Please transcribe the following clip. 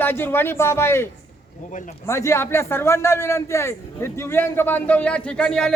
लाजीरवाणी बाब आहे. माझी आपल्या सर्वांना विनंती आहे, हे दिव्यांग बांधव या ठिकाणी आले.